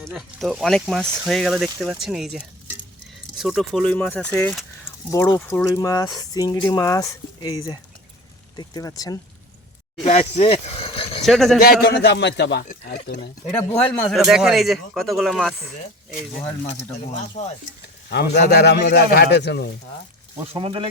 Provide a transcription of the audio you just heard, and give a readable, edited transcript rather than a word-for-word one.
তো অনেক মাছ হয়ে গেল, দেখতে পাচ্ছেন। এই যে ছোট ফলুই মাছ আছে, বড় ফলুই মাছ, চিংড়ি মাছ, এই যে দেখতে পাচ্ছেন। ছোট ছোট। এটা বোহাইল মাছ। তো দেখেন এই যে কতগুলো মাছ, এই যে বোহাইল মাছ, এটা বোহাইল। আমরা ঘাটে শোনো।